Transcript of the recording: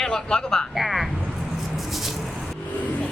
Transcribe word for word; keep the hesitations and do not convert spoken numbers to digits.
ร้อยร้อยกว่าบาท จ้า